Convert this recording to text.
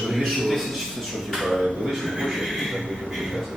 200 тисяч це що, типа, величні гроші, так витрачається.